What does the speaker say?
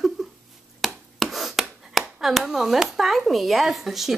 And my mama spanked me. Yes, she